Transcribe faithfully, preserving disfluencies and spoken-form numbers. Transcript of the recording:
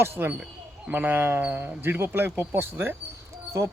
వస్తుందండి, మన జీడిపప్పులాగా పప్పు వస్తుంది. సో.